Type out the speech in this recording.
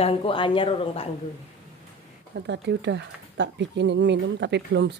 Gedangku anyar urung tak nggo. Nah, tadi udah tak bikinin minum tapi belum.